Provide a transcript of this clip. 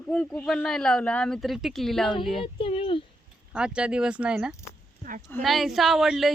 कुंकू पण नाही लावलं आम्ही तरी, टिकली लावली. आजच्या दिवस नाही ना, नाही सावडलं.